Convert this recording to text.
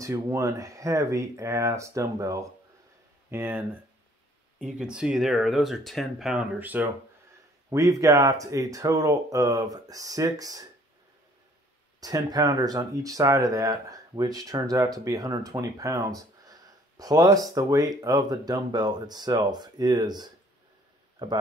To one heavy ass dumbbell, and you can see there, those are 10 pounders. So we've got a total of 6 10 pounders on each side of that, which turns out to be 120 pounds, plus the weight of the dumbbell itself is about